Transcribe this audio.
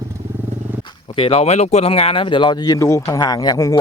โอเค เราไม่รบกวนทำงานนะ เดี๋ยวเราจะยืนดูห่างๆอย่างห่วงๆ